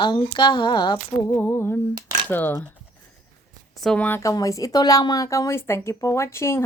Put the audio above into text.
Ang kahapon. So mga kamoys, ito lang mga kamoys. Thank you for watching.